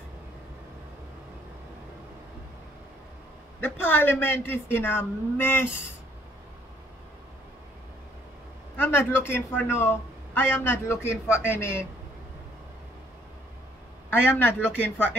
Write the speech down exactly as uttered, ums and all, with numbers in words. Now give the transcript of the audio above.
The parliament is in a mess. I'm not looking for no, I am not looking for any, I am not looking for